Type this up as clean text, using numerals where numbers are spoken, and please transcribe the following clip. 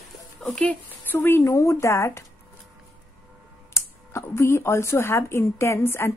Okay, so we know that we also have intense and